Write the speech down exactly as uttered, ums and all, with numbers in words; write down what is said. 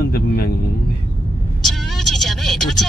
분명히. 종료 지점에 도착.